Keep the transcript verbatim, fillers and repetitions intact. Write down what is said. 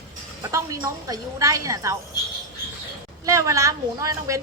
บ่ต้องมีนมก็อยู่ได้นะเจ้า แล้วเวลาหมูน้อยน้องเบน